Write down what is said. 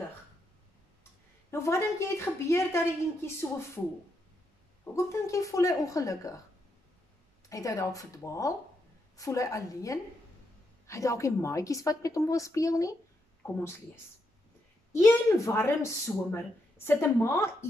Nou wat dink jy het gebeur dat die eendjie so voel? Hoekom dink jy voel hy ongelukkig? Het hy dalk verdwaal? Voel hy alleen? Hy dalk nie maatjies wat met hom wil speel nie? Kom ons lees. Een warm somer sit 'n ma.